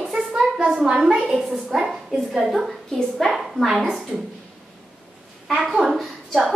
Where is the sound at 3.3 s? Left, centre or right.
Centre.